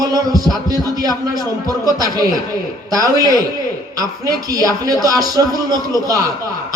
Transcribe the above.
সাথে যদি আপনার সম্পর্ক থাকে, তাহলে আপনি কি? আপনি তো আশরাফুল মখলুকাত।